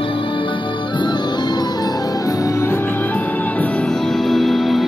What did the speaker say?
(no speech)